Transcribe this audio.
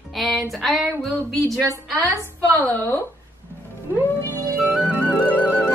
And I will be dressed as follow.